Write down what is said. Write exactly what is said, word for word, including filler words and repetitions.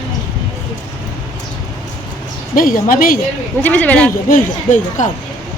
બેહી જા માં, બેહી જા. નીચે બેસી બેટા. બેહી જા, બેહી જા, બેહી જા, ખાવ.